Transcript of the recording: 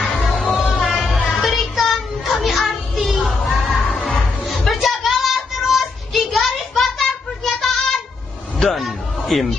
Berikan kami arti. Berjagalah terus di garis batas pernyataan dan impian.